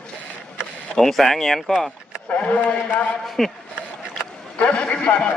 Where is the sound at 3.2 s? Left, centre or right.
Centre.